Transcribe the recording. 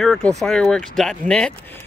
Miraclefireworks.net.